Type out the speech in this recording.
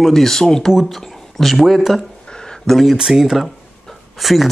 Como eu disse, sou um puto, lisboeta, da linha de Sintra, filho de